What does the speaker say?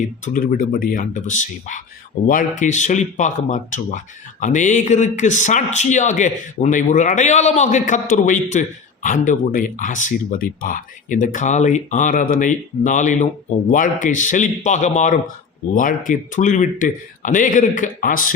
துளிர்விடும்படி ஆண்டவர் செய்வார். வாழ்க்கை செழிப்பாக மாற்றுவார். அநேகருக்கு சாட்சியாக உன்னை ஒரு அடையாளமாக கர்த்தர் வைத்து ஆண்டவர் உன்னை ஆசீர்வதிப்பார். இந்த காலை ஆராதனை நாளிலும் உன் வாழ்க்கை செழிப்பாக மாறும். வாழ்க்கை துளிர்விட்டு அநேகருக்கு.